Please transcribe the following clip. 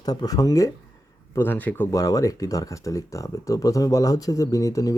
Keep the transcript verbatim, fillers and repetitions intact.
প্রসঙ্গে প্রধান শিক্ষক বরাবর একটি দরখাস্ত লিখতে হবে। তো প্রথমে বলা হচ্ছে যে বিনীত।